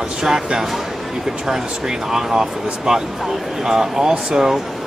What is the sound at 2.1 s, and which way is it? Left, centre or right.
Speech, centre.